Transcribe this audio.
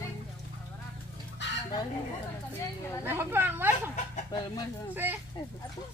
Mejor para el almuerzo. Para el almuerzo. Sí.